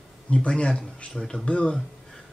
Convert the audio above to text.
Непонятно, что это было.